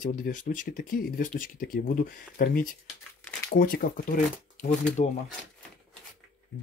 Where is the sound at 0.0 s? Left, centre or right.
Left.